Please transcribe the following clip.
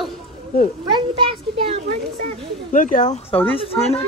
Look. Bring the basket down. Bring the basket down. Look, y'all. So this tennis.